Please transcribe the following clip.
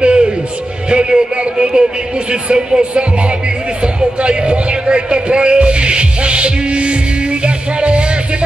É Leonardo Domingos de São Gonçalo, Fabinho de Sapucaí, bola gaita pra ele. Abriu da Faroeste.